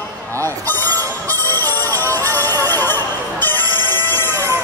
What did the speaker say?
Hay.